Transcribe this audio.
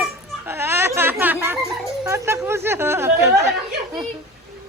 Takbo siya.